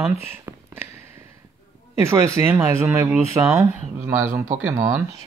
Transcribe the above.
Prontos. E foi assim, mais uma evolução de mais um Pokémon.